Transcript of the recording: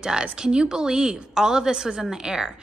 Does. Can you believe all of this was in the air?